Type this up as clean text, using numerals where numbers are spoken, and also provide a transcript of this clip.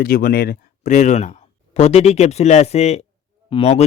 জীবনের প্রেরণা। প্রতিটি ক্যাপসুলে আছে মগজ।